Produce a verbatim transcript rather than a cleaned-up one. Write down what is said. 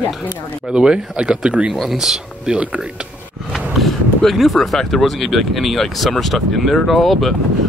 Yeah, you're never gonna. By the way, I got the green ones. They look great. I knew for a fact there wasn't gonna be like any like summer stuff in there at all, but